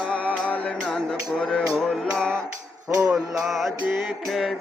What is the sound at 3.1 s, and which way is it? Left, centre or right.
Music, centre.